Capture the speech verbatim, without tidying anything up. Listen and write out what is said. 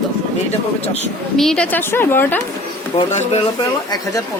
মিনিটা পড়বে চারশো। মিনিটা চারশো, আর বড়টা? বড়টা আসবে হলো আপনার এক হাজার।